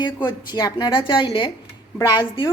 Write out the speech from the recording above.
করছি, আপনারা চাইলে ব্রাশ দিয়েও।